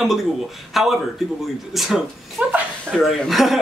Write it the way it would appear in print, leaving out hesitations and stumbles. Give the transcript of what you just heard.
Unbelievable. However, people believed it. So here I am.